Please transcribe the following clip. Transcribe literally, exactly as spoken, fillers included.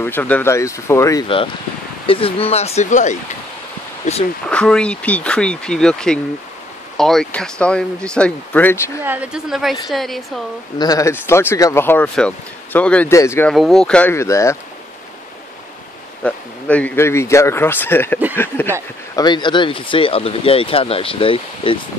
Which I've never noticed before either, is this massive lake with some creepy, creepy looking cast iron, would you say, bridge? Yeah, that doesn't look very sturdy at all. No, it's like something out of a horror film. So what we're going to do is we're going to have a walk over there. Uh, maybe, maybe get across it. No. I mean, I don't know if you can see it on the... Yeah, you can actually. It's